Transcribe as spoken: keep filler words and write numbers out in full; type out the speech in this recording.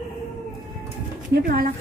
เรียบร้อยแล้ว